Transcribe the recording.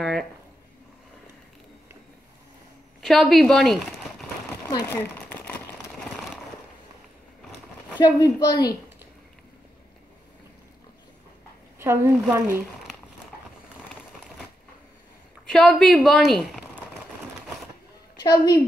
Alright. Chubby Bunny. My turn. Chubby Bunny. Chubby Bunny. Chubby Bunny. Chubby.